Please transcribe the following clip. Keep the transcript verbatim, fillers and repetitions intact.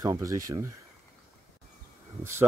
Composition. The